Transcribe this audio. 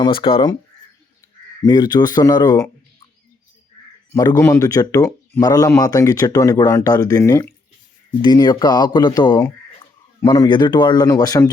నమస్కారం. మీరు చూస్తున్నారు మరుగుమందు చెట్టు, మరల మాతంగి చెట్టు అని కూడా అంటారు దీన్ని. దీని యొక్క ఆకులతో మనం ఎదుటి వాళ్ళను వశం.